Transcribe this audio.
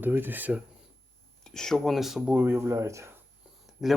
Дивитися, що вони собою уявляють. Для